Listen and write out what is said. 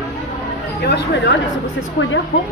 Eu acho melhor, Alice, você escolher a roupa.